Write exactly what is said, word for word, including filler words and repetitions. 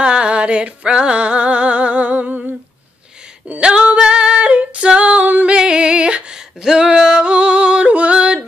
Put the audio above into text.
It from. Nobody told me the road would